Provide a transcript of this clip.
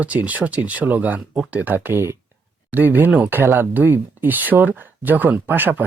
Sachin Sachin slogan উঠতে থাকে। দুই ভিন্ন খেলার দুই ঈশ্বর যখন পাশাপাশি।